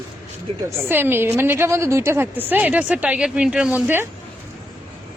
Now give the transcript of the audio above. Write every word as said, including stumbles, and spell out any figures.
দুটো কালার। সেমই, মানে এটার মধ্যে দুইটা থাকতেছে। এটা হচ্ছে টাইগার প্রিন্টের মধ্যে।